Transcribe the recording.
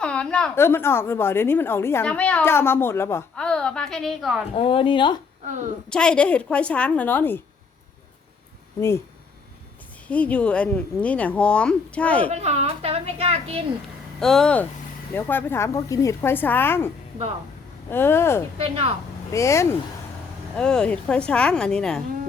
หอมหรอก เออมันออกเลยบ่เดี๋ยวนี้มันออกหรือยัง ยังไม่ออก จะเอามาหมดแล้วบ่ เออเอามาแค่นี้ก่อน เออนี่เนาะ เออ ใช่ได้เห็ดควายช้างนะเนาะนี่ นี่ ที่อยู่อันนี้น่ะหอม ใช่ เออมันหอมแต่มันไม่กล้ากิน เออ เดี๋ยวควายไปถามเขากินเห็ดควายช้าง บอก เออ กินเป็นหรอ เป็น เออ เห็ดควายช้างอันนี้น่ะ